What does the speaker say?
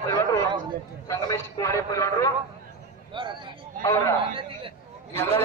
ಪೈಲ್ವಾನರು ಸಂಗಮೇಶ್ ಕುಮಾರಿ ಪೈಲ್ವಾನರು ಅವರ.